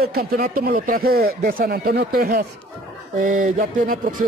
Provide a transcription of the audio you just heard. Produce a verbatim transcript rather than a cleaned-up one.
Campeonato me lo traje de San Antonio, Texas. Eh, ya tiene aproximadamente.